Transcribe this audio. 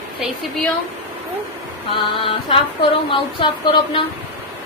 सही से पियो। हाँ, साफ करो, माउथ साफ करो अपना।